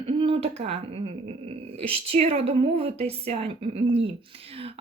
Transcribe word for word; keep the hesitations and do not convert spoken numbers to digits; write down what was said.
Ну, така, щиро домовитися — ні.